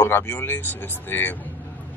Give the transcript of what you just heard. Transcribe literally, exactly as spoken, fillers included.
Ravioles, este...